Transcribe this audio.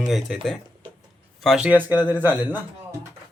घ्यायचं आहे ते. फास्ट गॅस केला तरी चालेल ना? हो.